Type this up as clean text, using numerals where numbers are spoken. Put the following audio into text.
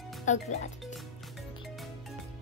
Like that.